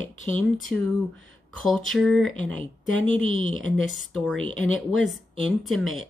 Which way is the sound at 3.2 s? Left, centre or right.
Left.